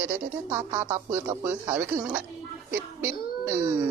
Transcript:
เดี๋ยว ตาปือ ตาปือ หายไปครึ่งนึงละ ปิด ปิด เออ